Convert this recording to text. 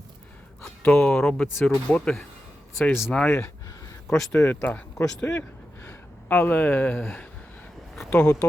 Хто робить ці роботи, цей знає. Коштує так, коштує, але хто готовий.